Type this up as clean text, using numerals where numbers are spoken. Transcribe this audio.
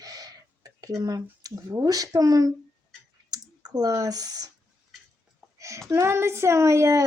Такими вушками. Клас. Ну, а на цьому я.